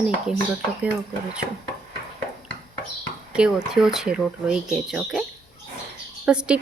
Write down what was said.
નહીં કે હું રોટલો કેવો કરું છું, કેવો થયો છે રોટલો એ કહેજો. ઓકે, બસ.